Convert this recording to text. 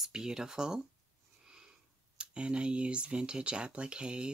It's beautiful. And I use vintage applique